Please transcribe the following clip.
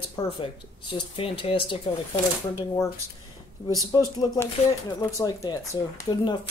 Perfect. It's just fantastic how the color printing works. It was supposed to look like that, and it looks like that, so good enough.